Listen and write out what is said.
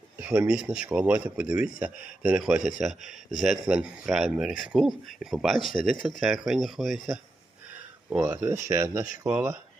Помісна школа, можете подивитися, де знаходиться Zetland Primary School, і побачите, де ця церква знаходиться. О, тут ще одна школа.